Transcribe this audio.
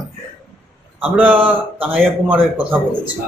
আমরা কানাইয়া কুমারের কথা বলেছি।